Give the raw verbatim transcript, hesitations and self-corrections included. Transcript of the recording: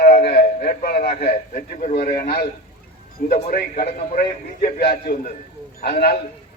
வேட்பாளராக வெற்றி பெறுவாரேனால், இந்த முறை, கடந்த முறை பிஜேபி ஆட்சி வந்தது. அதனால்.